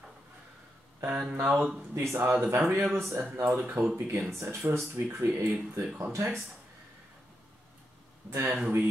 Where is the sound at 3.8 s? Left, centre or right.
Right.